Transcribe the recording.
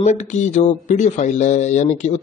की जो PDF file है यानी कि।